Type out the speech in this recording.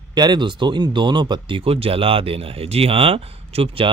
प्यारे दोस्तों, इन दोनों पत्ती को जला देना है। जी हाँ, चुपचाप।